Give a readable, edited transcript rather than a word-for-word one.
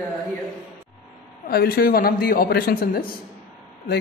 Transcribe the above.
Here I will show you one of the operations in this. Like